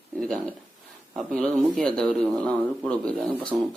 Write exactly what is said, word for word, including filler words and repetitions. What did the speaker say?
இருக்காங்க. அப்போ வந்து மூக்கையா தேவர் இவங்கெல்லாம் வந்து கூட போயிருக்காங்க பசங்க.